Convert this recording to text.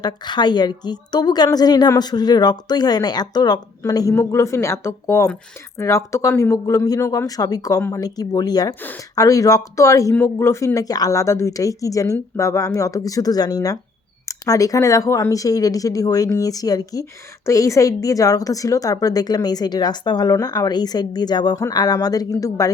খাই আর কি। তবু কেন জানি না আমার শরীরে রক্তই হয় না, এত রক্ত, মানে হিমোগ্লোবিন এত কম, মানে রক্ত কম, হিমোগ্লোবিনও কম, সবই কম, মানে কি বলি আর। আর ওই রক্ত আর হিমোগ্লোবিন নাকি আলাদা দুইটাই, কি জানি বাবা, আমি অত কিছু তো জানি না। আর এখানে দেখো আমি সেই রেডি সেডি হয়ে নিয়েছি আর কি। তো এই সাইড দিয়ে যাওয়ার কথা ছিল, তারপরে দেখলাম এই সাইডে রাস্তা ভালো না, আবার এই সাইড দিয়ে যাবো এখন। আর আমাদের কিন্তু বাড়ির।